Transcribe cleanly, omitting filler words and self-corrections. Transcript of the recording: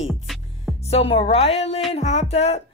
So Mariahlynn hopped up.